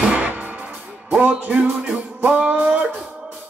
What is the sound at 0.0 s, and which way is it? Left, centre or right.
Music, right.